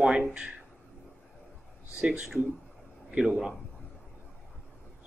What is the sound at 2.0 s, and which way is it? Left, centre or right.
A man's voice, centre.